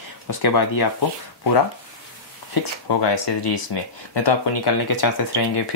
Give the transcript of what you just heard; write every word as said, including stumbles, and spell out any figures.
उसके बाद ही आपको पूरा फिक्स होगा S S D इसमें, नहीं तो आपको निकलने के चांसेस रहेंगे। फिर।